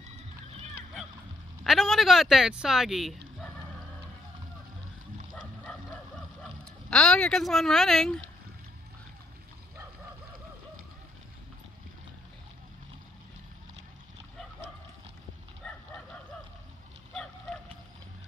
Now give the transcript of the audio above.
I don't want to go out there. It's soggy. Oh, here comes one running.